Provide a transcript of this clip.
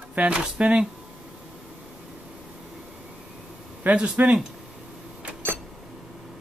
Fans are spinning. Fans are spinning.